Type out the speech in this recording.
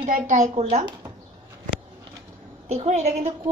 Try করলাম। দেখুন, এটা কিন্তু।